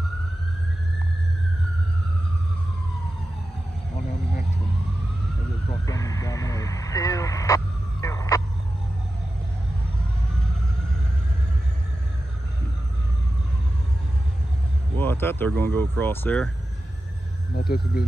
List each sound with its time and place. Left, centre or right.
5.7 s vehicle: centre
15.0 s speech: centre
17.6 s speech: left